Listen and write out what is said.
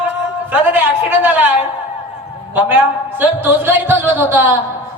Sir, ते accident झालाय Pamya. Sir, तोच गाडी चालवत होता.